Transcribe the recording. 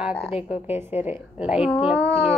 आँख देखो कैसे लाइट लगती है।